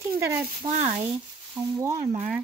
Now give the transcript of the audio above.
Thing that I buy on Walmart.